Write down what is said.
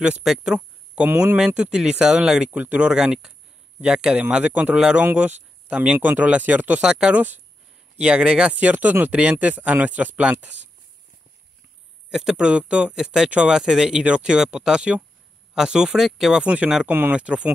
Espectro comúnmente utilizado en la agricultura orgánica, ya que además de controlar hongos, también controla ciertos ácaros y agrega ciertos nutrientes a nuestras plantas. Este producto está hecho a base de hidróxido de potasio, azufre, que va a funcionar como nuestro